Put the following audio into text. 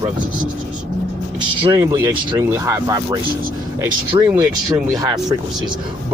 Brothers and sisters. Extremely, extremely high vibrations. Extremely, extremely high frequencies.